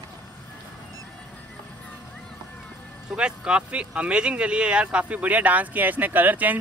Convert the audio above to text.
तो गाइस काफ़ी अमेजिंग जली है यार, काफ़ी बढ़िया डांस किया है इसने, कलर चेंज।